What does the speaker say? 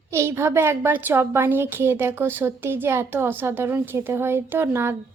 এইভাবে একবার চপ বানিয়ে খেয়ে দেখো, সত্যিই যে এত অসাধারণ খেতে হয় তো না।